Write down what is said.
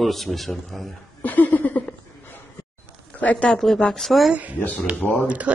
Utsumi-senpai. Click that blue box for Yesterday's vlog.